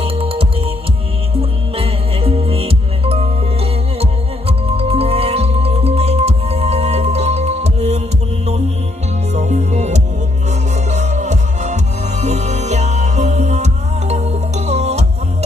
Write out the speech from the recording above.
ไม่มีคุณแม่อีกแล้ว แต่ลูกไม่แคร์ ลืมคุณนุนส่งลูกมา คุณยาลุงนา ขอทำ